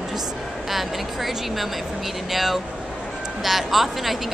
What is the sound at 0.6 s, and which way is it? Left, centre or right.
Speech, centre.